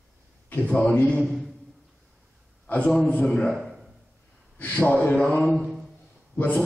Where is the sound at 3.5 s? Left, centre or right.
Centre.